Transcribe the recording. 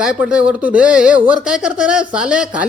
काय पडतंय वरतून? हे हे वर काय करताय रे साले, खाली.